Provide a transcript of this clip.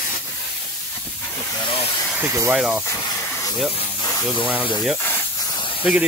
Took that off. Took it right off. Yep. It was around there. Yep. Look at this.